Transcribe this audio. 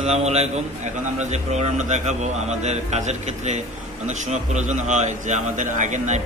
আসসালামু আলাইকুম। এখন আমরা যে প্রোগ্রামটা দেখাবো, আমাদের কাজের ক্ষেত্রে অনেক সময় প্রয়োজন হয় যে আমাদের আগের নাইফ।